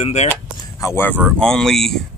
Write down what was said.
In there. However, only